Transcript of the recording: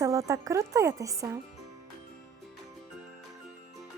Так крутитися.